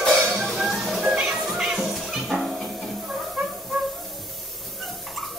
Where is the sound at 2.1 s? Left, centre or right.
Centre.